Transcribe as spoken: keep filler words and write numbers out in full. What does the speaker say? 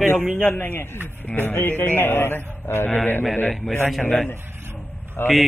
Cây hồng mỹ nhân anh này. À. Cây cây mẹ đây. À, À, cây mẹ đây, mới tách sang đây. Này. Khi.